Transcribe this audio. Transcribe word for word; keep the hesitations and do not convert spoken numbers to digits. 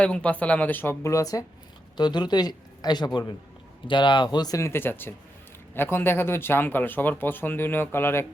এবং পাঁচতলা আমাদের সবগুলো আছে। তো দ্রুত এসে পড়বেন যারা হোলসেল নিতে চাচ্ছেন। এখন দেখা দেবে জাম কালার, সবার পছন্দনীয় কালার।